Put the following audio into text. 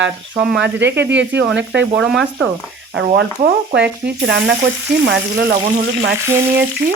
আর সব মাছ রেখে দিয়েছি, অনেকটাই বড় মাছ তো, আর অল্প কয়েক পিস রান্না করছি। মাছগুলো লবণ হলুদ মাখিয়ে নিয়েছি।